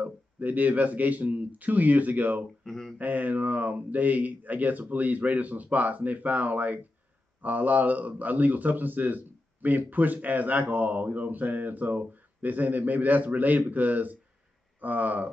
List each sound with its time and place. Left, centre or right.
0.0 s a man's voice: right
2.6 s a sound: centre
3.0 s a man's voice: right